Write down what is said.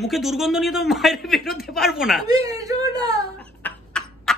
মুখে দুর্গন্ধ নিয়ে তো বাইরে বেরোতে পারবো না। এসো না।